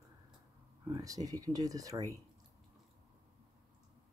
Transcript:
All right, see if you can do the three.